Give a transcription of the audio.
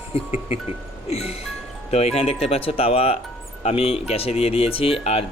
তো এখানে দেখতে পাচ্ছ তাওয়া আমি গ্যাসে দিয়ে দিয়েছি, আর।